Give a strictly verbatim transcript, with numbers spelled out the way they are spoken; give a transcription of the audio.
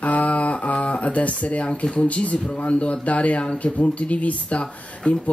A, a, ad essere anche concisi, provando a dare anche punti di vista importanti.